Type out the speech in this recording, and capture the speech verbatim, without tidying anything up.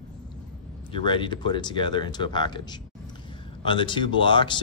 You're ready to put it together into a package. On the two blocks,